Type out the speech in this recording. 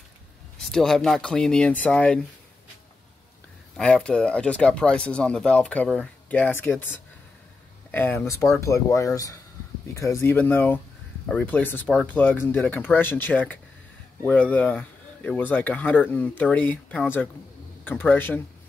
Still have not cleaned the inside. I just got prices on the valve cover gaskets and the spark plug wires, because even though I replaced the spark plugs and did a compression check where it was like 130 pounds of compression.